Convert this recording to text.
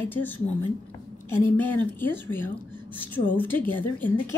Woman and a man of Israel strove together in the